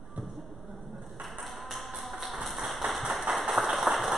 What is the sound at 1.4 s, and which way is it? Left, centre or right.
Tap, centre.